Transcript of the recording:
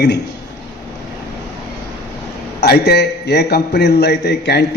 అయితే ఏ కంపెనీల్లో అయితే క్యాంటీన్.